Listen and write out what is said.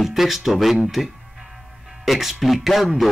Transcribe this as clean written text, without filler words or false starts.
El texto 20, explicando